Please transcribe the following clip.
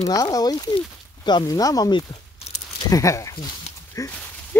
Nada, hoy sí. Camina, mamita.